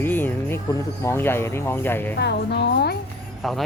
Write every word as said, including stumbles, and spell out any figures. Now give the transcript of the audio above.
นี่คุณรู้สึกมองใหญ่อันนี้มองใหญ่เลย เต่าน้อย เต่าน้อย